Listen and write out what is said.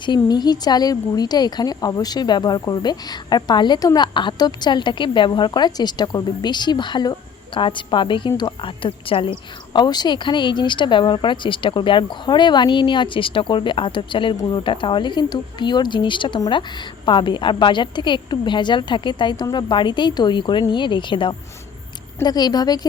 সেই মিহি চালের গুঁড়িটা এখানে অবশ্যই ব্যবহার করবে। আর পারলে তোমরা আতপ চালটাকে ব্যবহার করার চেষ্টা করবে, বেশি ভালো কাজ পাবে কিন্তু আতপ চালে। অবশ্যই এখানে এই জিনিসটা ব্যবহার করার চেষ্টা করবে আর ঘরে বানিয়ে নেওয়ার চেষ্টা করবে আতপ চালের গুঁড়োটা, তাহলে কিন্তু পিওর জিনিসটা তোমরা পাবে। আর বাজার থেকে একটু ভেজাল থাকে, তাই তোমরা বাড়িতেই তৈরি করে নিয়ে রেখে দাও। দেখো এইভাবে।